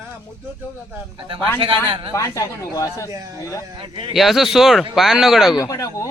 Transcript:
आता मासे खाणार ना? पान टाकू नको असं. हे असं सोड, पान नको टाकू. नको टाकू.